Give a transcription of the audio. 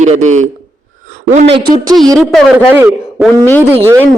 உன்னை சுற்றி இருப்பவர்கள் உன் மீது ஏன்